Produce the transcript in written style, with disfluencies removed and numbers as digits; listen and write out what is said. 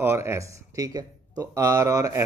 और S, ठीक है। तो R और